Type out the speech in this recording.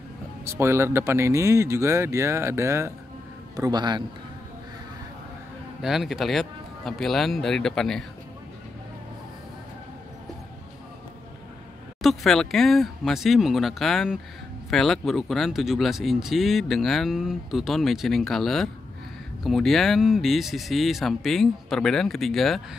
Spoiler depan ini juga dia ada perubahan. Dan kita lihat tampilan dari depannya. Untuk velgnya masih menggunakan velg berukuran 17 inci dengan two-tone matching color. Kemudian di sisi samping, perbedaan ketiga,